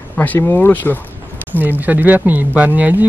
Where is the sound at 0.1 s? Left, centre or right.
Centre.